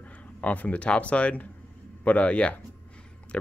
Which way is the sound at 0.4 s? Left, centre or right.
Left.